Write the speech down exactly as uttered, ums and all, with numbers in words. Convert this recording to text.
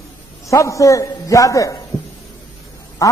सबसे ज्यादा।